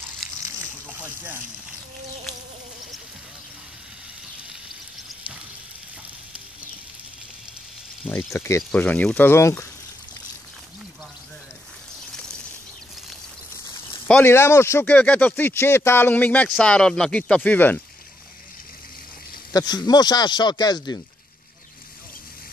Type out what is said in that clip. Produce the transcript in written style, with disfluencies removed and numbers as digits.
Na itt a két pozsonyi utazónk. Pali, lemossuk őket, azt itt sétálunk, míg megszáradnak itt a füvön. Tehát mosással kezdünk.